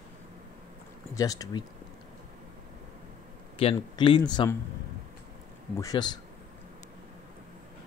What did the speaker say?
Just we can clean some bushes.